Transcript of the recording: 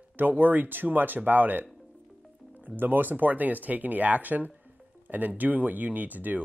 Don't worry too much about it. The most important thing is taking the action and then doing what you need to do.